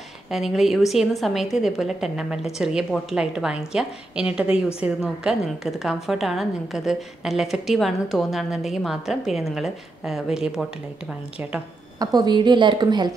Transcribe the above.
നിങ്ങൾ യൂസ് ചെയ്യുന്ന സമയത്ത് ഇതേപോലെ 10 ml ചെറിയ ബോട്ടിലായിട്ട് വാങ്ങിക്കുക. എന്നിട്ടത് യൂസ് ചെയ്ത് നോക്കുക. നിങ്ങൾക്കത് കംഫർട്ടാണ്, നിങ്ങൾക്കത് നല്ല എഫക്റ്റീവാണെന്ന് തോന്നുകയാണെന്നുണ്ടെങ്കിൽ മാത്രം പിന്നെ നിങ്ങൾ വലിയ ബോട്ടിലായിട്ട് വാങ്ങിക്കുക കേട്ടോ. അപ്പോൾ വീഡിയോ എല്ലാവർക്കും ഹെൽപ്പ്.